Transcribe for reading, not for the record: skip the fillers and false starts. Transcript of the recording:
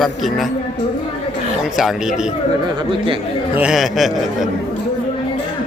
ความจริงนะ ต้องสั่งดี เพื่อนครับเพื่อแข่ง ๆ